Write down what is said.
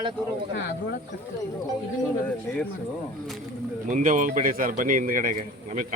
ಮುಂದೆ ಹೋಗ್ಬೇಡಿ ಸರ್, ಬನ್ನಿ ಹಿಂದ್ಗಡೆಗೆ ನಮಗೆ.